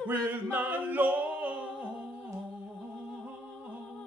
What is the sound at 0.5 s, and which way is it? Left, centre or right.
A capella, right.